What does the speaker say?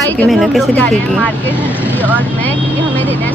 की मेहनत कैसे दिखेगी? मार्केट और मैं, क्योंकि हमें लेना है।